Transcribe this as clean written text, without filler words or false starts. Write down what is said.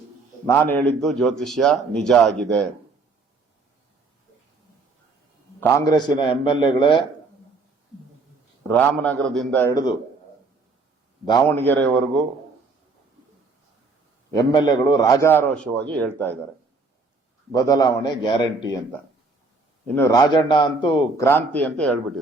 ನಾನು ಹೇಳಿದ್ದು ಜ್ಯೋತಿಷ್ಯ ನಿಜ ಆಗಿದೆ. ಕಾಂಗ್ರೆಸ್ಸಿನ MLAಗಳೇ ರಾಮನಗರದಿಂದ ಹಿಡಿದು ದಾವಣಗೆರೆವರೆಗೂ MLAಗಳು ರಾಜಾರೋಷವಾಗಿ ಹೇಳ್ತಾ ಇದ್ದಾರೆ, ಬದಲಾವಣೆ ಗ್ಯಾರಂಟಿ ಅಂತ. ಇನ್ನು ರಾಜಣ್ಣ ಅಂತೂ ಕ್ರಾಂತಿ ಅಂತ ಹೇಳ್ಬಿಟ್ಟಿದ್ದಾರೆ.